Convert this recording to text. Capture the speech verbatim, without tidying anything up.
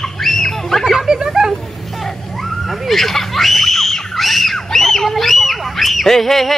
Apa Nabil belakang? Nabil. Hey, hey, hey.